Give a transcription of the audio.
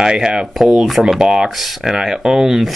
I have pulled from a box, and I own